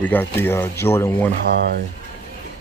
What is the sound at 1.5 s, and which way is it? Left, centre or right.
Speech, right.